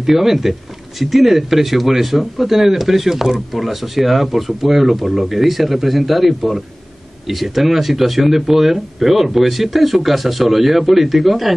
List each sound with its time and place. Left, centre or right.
0.0 s speech: centre